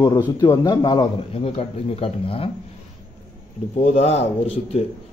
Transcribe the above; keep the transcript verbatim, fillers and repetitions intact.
ஒரு சுற்றி வந்தால் மேலே வந்துடும். எங்கே காட்டு, இங்கே காட்டுங்க. இப்படி போதா ஒரு சுற்று.